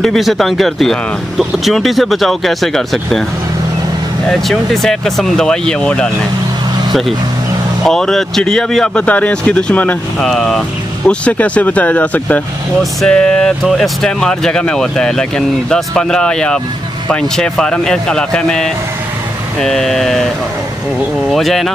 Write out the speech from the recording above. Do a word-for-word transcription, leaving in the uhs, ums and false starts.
भी से तंग करती है। हाँ। तो चींटी से बचाव कैसे कर सकते हैं? चींटी से एक किस्म दवाई है, वो डालना है। सही। और चिड़िया भी आप बता रहे हैं इसकी दुश्मन है, आ, उससे कैसे बचाया जा सकता है? उससे तो इस टाइम हर जगह में होता है, लेकिन दस पंद्रह या पाँच छः फार्म एक इलाके में ए, हो जाए ना।